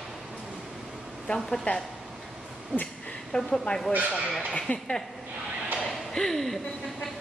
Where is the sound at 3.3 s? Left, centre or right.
Centre.